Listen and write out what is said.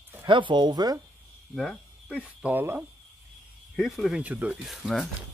Revólver, né? Pistola, rifle 22, né?